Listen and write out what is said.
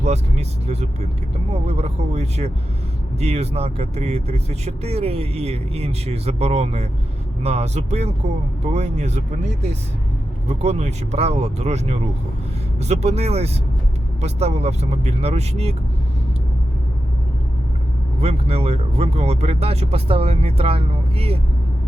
Ласка, місце для зупинки. Тому ви, враховуючи дію знака 3.34 і інші заборони на зупинку, повинні зупинитись, виконуючи правила дорожнього руху. Зупинились, поставили автомобіль на ручник, вимкнули передачу, поставили нейтральну і